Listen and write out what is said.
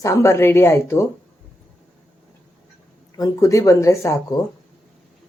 Sambar ready ಆಯಿತು. ಒಂದು ಕುದಿ ಬಂದರೆ ಸಾಕು.